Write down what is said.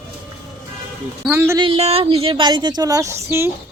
আলহামদুলিল্লাহ নিজের বাড়িতে চলে আসছি।